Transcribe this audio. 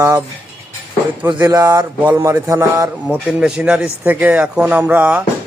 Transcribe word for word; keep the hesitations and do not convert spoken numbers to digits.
ফরিদপুর জেলার বোয়ালমারী থানার মতিন মেশিনারিজ থেকে এখন আমরা।